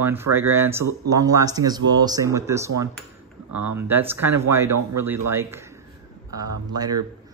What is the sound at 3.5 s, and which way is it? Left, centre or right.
Speech, right.